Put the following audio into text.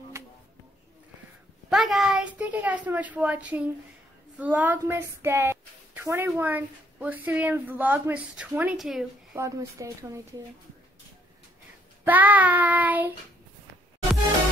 Bye guys. Thank you guys so much for watching Vlogmas Day 21. We'll see you in Vlogmas 22. Vlogmas Day 22. Bye!